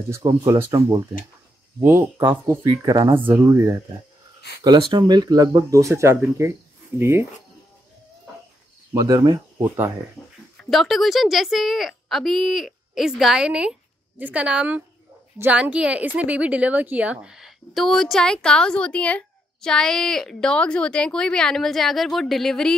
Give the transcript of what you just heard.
जिसको हम कोलेस्ट्रम बोलते हैं, वो काफ को फीड कराना ज़रूरी रहता है। कोलेस्ट्रम मिल्क लगभग 2 से 4 दिन के लिए मदर में होता है। डॉक्टर गुलशन, जैसे अभी इस गाय ने, जिसका नाम जानकी है, इसने बेबी डिलीवर किया, तो चाहे काउज होती हैं चाहे डॉग्स होते हैं, कोई भी एनिमल्स हैं, अगर वो डिलीवरी